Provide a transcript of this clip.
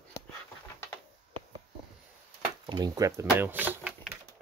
I mean, grab the mouse.